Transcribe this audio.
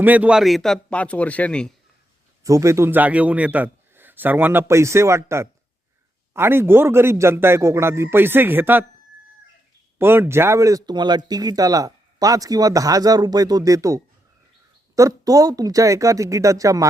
उमेदवार येतात 5 वर्षांनी, झोपेतून जागे होऊन येतात, सर्वांना पैसे वाटतात आणि गोरगरीब जनता आहे कोकणातली, पैसे घेतात. पण ज्या वेळेस तुम्हाला तिकिटाला 5 किंवा 10 हजार रुपये तो देतो, तर तो तुमच्या एका तिकिटाच्या.